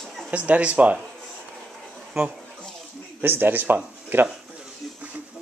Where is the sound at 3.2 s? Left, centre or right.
Right.